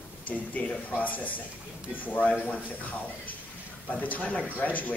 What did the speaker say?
Did data processing before I went to college. By the time I graduated,